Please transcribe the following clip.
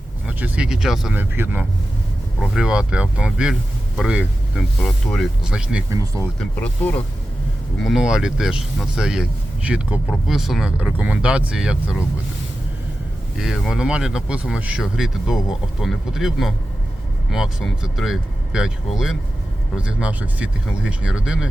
Значить, скільки часу необхідно прогрівати автомобіль при температурі, значних мінусових температурах? В мануалі теж на це є чітко прописано рекомендації, як це робити. І в мануалі написано, що гріти довго авто не потрібно, максимум це 3-5 хвилин, розігнавши всі технологічні рідини.